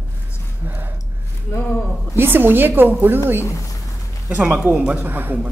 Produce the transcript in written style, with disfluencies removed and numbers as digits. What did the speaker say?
No. ¿Y ese muñeco, boludo? Y... Eso es macumba, eso es macumba.